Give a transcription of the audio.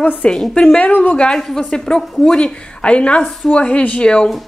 Você. Em primeiro lugar, que você procure aí na sua região.